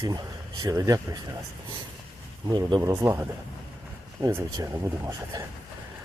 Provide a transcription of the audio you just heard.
Всім щиро дякую ще раз. Миру, добро, злагоди. Ну і, звичайно, будемо жити.